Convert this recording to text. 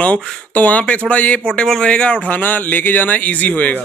हो तो वहाँ पे थोड़ा ये पोर्टेबल रहेगा, उठाना लेके जाना इजी होएगा।